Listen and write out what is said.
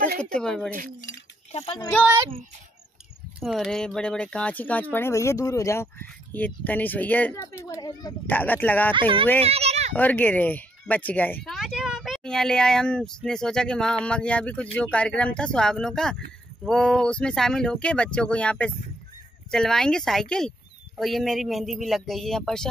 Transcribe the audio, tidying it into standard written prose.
कितने बड़े बड़े, अरे बड़े बड़े कांच ही कांच पड़े भैया, दूर हो जाओ। ये तनिष भैया ताकत लगाते हुए और गिरे, बच गए। यहाँ ले आए, हमने सोचा कि माँ अम्मा के यहाँ भी कुछ जो कार्यक्रम था सुहागनों का, वो उसमें शामिल होके बच्चों को यहाँ पे चलवाएंगे साइकिल। और ये मेरी मेहंदी भी लग गई है यहाँ पर।